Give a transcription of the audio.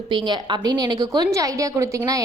கொடுப்பீங்க அப்படின்னு எனக்கு கொஞ்சம் ஐடியா கொடுத்தீங்கன்னா.